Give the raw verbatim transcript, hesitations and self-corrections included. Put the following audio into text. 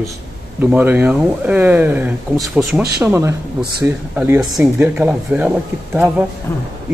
Do Maranhão é como se fosse uma chama, né? Você ali acender aquela vela que estava.